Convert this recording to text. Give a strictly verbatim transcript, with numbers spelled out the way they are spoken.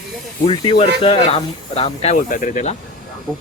उलटीवरचं राम राम काय बोलतात रे त्याला?